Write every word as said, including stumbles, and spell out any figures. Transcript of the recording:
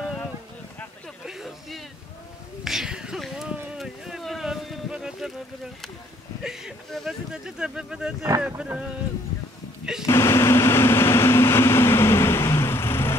Oy, bira, bira, bira. Bira.